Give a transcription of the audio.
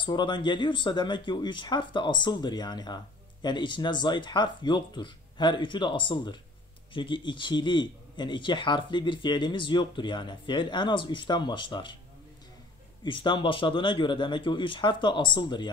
Sonradan geliyorsa demek ki o üç harf de asıldır yani ha. Yani içinde zait harf yoktur. Her üçü de asıldır. Çünkü ikili, yani iki harfli bir fiilimiz yoktur yani. Fiil en az üçten başlar. Üçten başladığına göre demek ki o üç harf de asıldır yani.